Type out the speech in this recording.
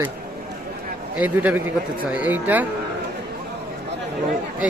এই দুইটা বিক্রি করতে চাই, এইটা এবং এই।